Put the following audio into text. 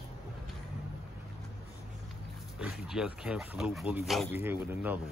ACGS Camp Salute Bully Well, we here with another one.